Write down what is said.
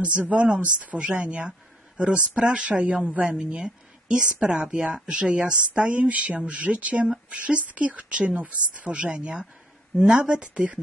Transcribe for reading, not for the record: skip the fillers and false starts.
Z wolą stworzenia, rozprasza ją we mnie i sprawia, że ja staję się życiem wszystkich czynów stworzenia, nawet tych.